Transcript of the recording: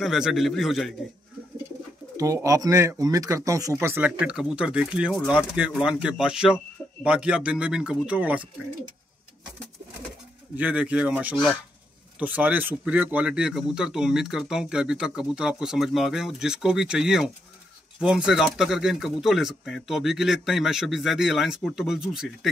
वैसे डिलीवरी हो जाएगी। तो आपने उम्मीद करता हूँ सुपर सेलेक्टेड कबूतर देख लिए हो, रात के उड़ान के बादशाह। बाकी आप दिन में भी इन कबूतर उड़ा सकते हैं। ये देखिएगा माशाल्लाह, तो सारे सुपीरियर क्वालिटी के कबूतर। तो उम्मीद करता हूँ कि अभी तक कबूतर आपको समझ में आ गए हों। जिसको भी चाहिए हो वो हमसे राब्ता करके इन कबूतर ले सकते हैं। तो अभी के लिए इतना ही। मैं Shabir Zaidi, alliance portable zoo से।